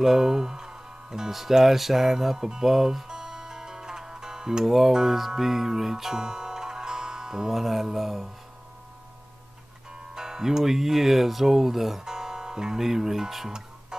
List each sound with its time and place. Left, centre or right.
0.0 s speech: centre
1.3 s music: centre
10.1 s speech: centre
12.0 s speech: centre